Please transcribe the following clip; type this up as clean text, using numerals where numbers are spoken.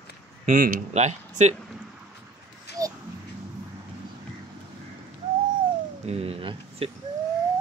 嗯，来，sit。嗯，来，sit。